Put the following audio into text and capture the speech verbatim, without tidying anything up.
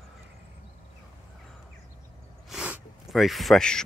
Very fresh.